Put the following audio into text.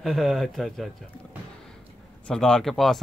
अच्छा। सरदार के पास।